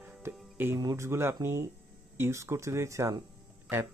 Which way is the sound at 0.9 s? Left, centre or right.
Right.